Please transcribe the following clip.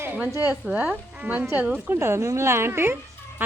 మంచిగా చేస్తుందా? మంచిగా చూసుకుంటుందా మిమ్మల్ని ఆంటీ?